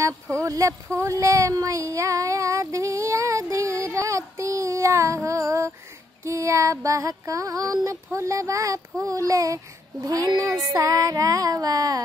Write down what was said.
फूल फूले मैया आधी आधी रातिया हो, किया बहकान फूलवा फूले भिन सारावा।